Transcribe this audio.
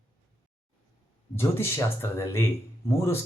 ಜ್ಯೋತಿಷ್ಶಾಸ್ತ್ರದಲ್ಲಿ ಮೂರು.